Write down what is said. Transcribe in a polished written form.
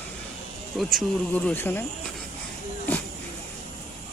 প্রচুর গরু এখানে।